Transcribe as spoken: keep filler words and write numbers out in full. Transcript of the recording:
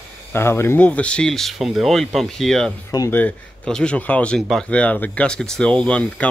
I have removed the seals from the oil pump here, from the transmission housing back there, the gaskets, the old one, it comes.